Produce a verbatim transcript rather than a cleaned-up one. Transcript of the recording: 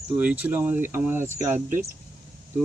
তো এই ছিল আমাদের আমার আজকে আপডেট। তো।